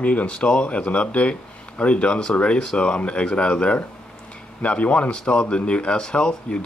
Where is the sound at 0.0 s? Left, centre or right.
Left.